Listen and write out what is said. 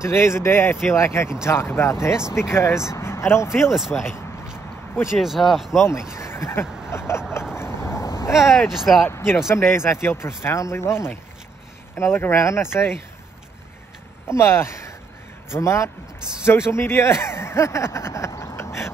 Today's a day I feel like I can talk about this because I don't feel this way, which is lonely. I just thought, you know, some days I feel profoundly lonely. And I look around and I say, I'm a Vermont social media.